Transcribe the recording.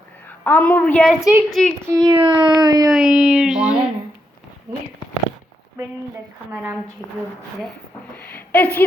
Ama bu gerçek çekiyor. Bana ne? Uy. Benim de kameram çekiyor bir kere. Eski.